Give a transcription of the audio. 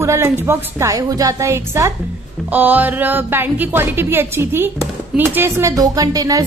पूरा lunch box tie हो जाता है एक साथ और बैंड की क्वालिटी भी अच्छी थी। नीचे इसमें दो कंटेनर्स।